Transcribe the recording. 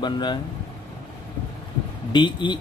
बन रहा है।